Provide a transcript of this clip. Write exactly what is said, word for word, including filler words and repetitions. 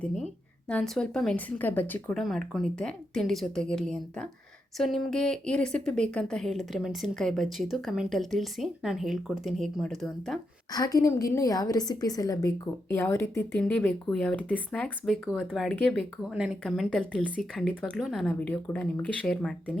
ನಾನು ಸ್ವಲ್ಪ ಮೆಣಸಿನ್ಕಾಯಿ ಬಜ್ಜಿ ಕೂಡ ಮಾಡ್ಕೊಂಡಿದ್ದೆ ತಿಂಡಿ ಜೊತೆಗಿರಲಿ ಅಂತ. ಸೊ ನಿಮಗೆ ಈ ರೆಸಿಪಿ ಬೇಕಂತ ಹೇಳಿದ್ರೆ ಮೆಣಸಿನ್ಕಾಯಿ ಬಜ್ಜಿದು ಕಮೆಂಟಲ್ಲಿ ತಿಳಿಸಿ, ನಾನು ಹೇಳ್ಕೊಡ್ತೀನಿ ಹೇಗೆ ಮಾಡೋದು ಅಂತ. ಹಾಗೆ ನಿಮ್ಗೆ ಇನ್ನೂ ಯಾವ ರೆಸಿಪೀಸ್ ಎಲ್ಲ ಬೇಕು, ಯಾವ ರೀತಿ ತಿಂಡಿ ಬೇಕು, ಯಾವ ರೀತಿ ಸ್ನ್ಯಾಕ್ಸ್ ಬೇಕು ಅಥವಾ ಅಡುಗೆ ಬೇಕು, ನನಗೆ ಕಮೆಂಟಲ್ಲಿ ತಿಳಿಸಿ. ಖಂಡಿತವಾಗ್ಲೂ ನಾನು ಆ ವಿಡಿಯೋ ಕೂಡ ನಿಮಗೆ ಶೇರ್ ಮಾಡ್ತೀನಿ.